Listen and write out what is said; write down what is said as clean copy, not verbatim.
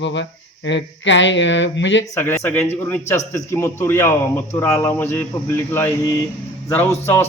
बाबा काय म्हणजे सगळ्यांची करून इच्छा असतेच की मथुर यावा. मथुर आला म्हणजे पब्लिकला ही जरा उत्साह.